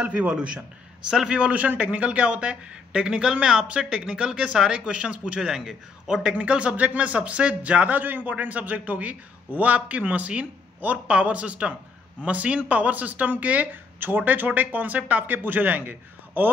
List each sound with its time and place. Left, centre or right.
0.0 s speech: right
1.4 s speech: right